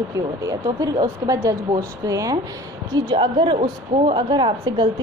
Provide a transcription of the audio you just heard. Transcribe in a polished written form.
क्यों हो रही है। तो फिर उसके बाद जज पूछते हैं कि अगर आपसे गलती।